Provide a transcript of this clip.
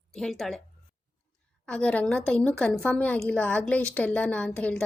ಹೇಳ್ತಾಳೆ. ಆಗ ರಂಗನಾಥ ಇನ್ನೂ ಕನ್ಫರ್ಮೇ ಆಗಿಲ್ಲ, ಆಗಲೇ ಇಷ್ಟೆಲ್ಲನಾ ಅಂತ ಹೇಳ್ದಾಗ.